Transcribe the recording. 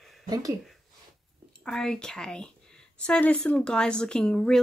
Thank you. Okay, so this little guy's looking really